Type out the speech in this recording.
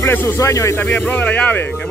Cumple su sueño y también el brother allá, ve.